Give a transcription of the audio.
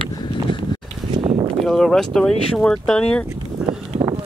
Need a little restoration work done here.